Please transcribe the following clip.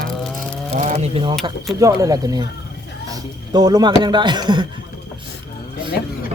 อ๋อนี่พี่น้องครับสุดยอดเลยแหละตัวนี้ โตลงมาก็ยังได้